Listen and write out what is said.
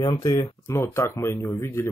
Но так мы и не увидели.